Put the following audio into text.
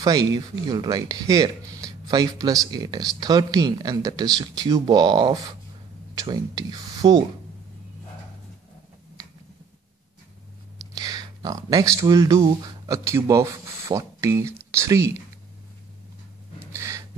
5 you'll write here. 5 plus 8 is 13, and that is a cube of 24. Now next we'll do a cube of 43.